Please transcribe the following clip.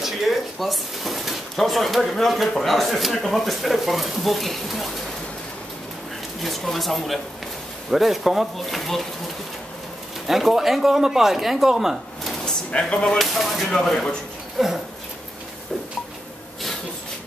Բաս։ Չորս մեկը մի հատ էլ բռնի, ասես մեկը մտես տեղ բռնի։ Ոտքի։ Ես կողմես ամուր է։ Վրեժ, քո մոտ։ Ոտք, ոտք, ոտք։ Էն կողմը պահեք, էն կողմը։ Էն կողմը որ չամ անգել վրա, ոչինչ։